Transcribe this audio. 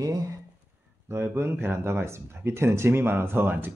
넓은 베란다가 있습니다. 밑에는 짐이 많아서 안 찍.